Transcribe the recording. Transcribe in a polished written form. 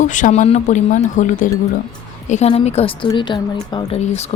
খুব সামান্য পরিমাণ হলুদের গুঁড়ো। এখানে আমি কস্তুরি turmeric powder use.